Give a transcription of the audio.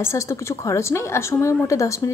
স্বাস্থ্য কিছু খরচ নেই আর সময় মোটে 10 মিনিট।